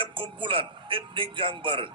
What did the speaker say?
Kumpulan etnik yang